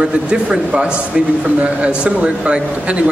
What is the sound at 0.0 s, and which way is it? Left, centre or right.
A man's voice, centre.